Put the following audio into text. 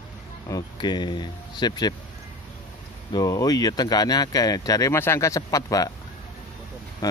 Oke, sip sip. Loh, oh iya, tenggakane akeh. Jare Mas Angga cepat, Pak.